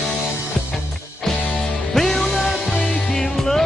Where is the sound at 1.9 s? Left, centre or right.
Centre.